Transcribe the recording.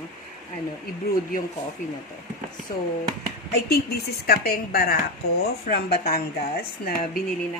I-brewed yung coffee na to. So, I think this is Kapeng Barako from Batangas na binili na.